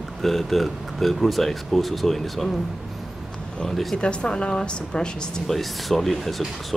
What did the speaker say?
The roots are exposed also in this one. This It does not allow us to brush his teeth. But it's solid, has a solid.